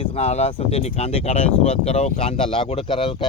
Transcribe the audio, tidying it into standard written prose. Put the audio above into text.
आला असेल त्यांनी कांदे काढायला सुरुवात करावं, कांदा लागवड करायला काय.